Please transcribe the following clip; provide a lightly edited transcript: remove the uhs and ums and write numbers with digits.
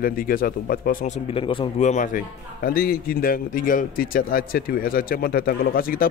93140902 Mas. Nanti tinggal di chat aja, di WA saja, mau datang ke lokasi kita.